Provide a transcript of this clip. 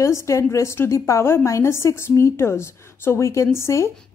10 raised to the power minus 6 meters. So we can say